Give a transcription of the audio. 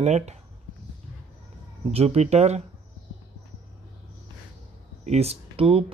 Jupiter is 2.